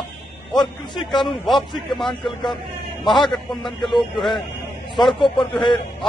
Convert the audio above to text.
और कृषि कानून वापसी के मांग को लेकर महागठबंधन के लोग जो है सड़कों पर जो है।